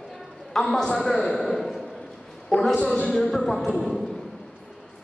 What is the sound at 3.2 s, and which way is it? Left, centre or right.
Speech, centre.